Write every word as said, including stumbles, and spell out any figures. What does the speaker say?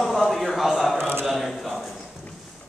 Up at your house after I'm done here at the doctor's.